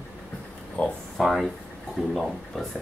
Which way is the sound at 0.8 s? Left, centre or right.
Left.